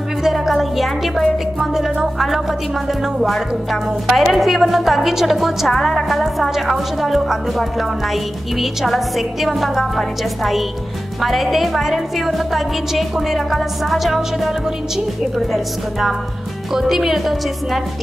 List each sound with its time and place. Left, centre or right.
0.2 s music: centre
3.2 s a woman's voice: centre
5.7 s a woman's voice: centre